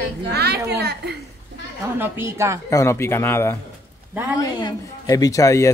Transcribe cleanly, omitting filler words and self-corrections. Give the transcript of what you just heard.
Ay, que la... No, no pica. No, no pica nada. Dale. Es bicha y es.